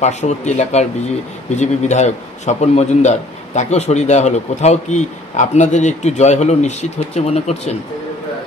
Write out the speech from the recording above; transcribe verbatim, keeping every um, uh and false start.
পার্শ্ববর্তী এলাকার বিজেপি বিধায়ক স্বপন মজুমদার, তাকেও সরিয়ে দেওয়া হলো। কোথাও কি আপনাদের একটু জয় হলেও নিশ্চিত হচ্ছে মনে করছেন?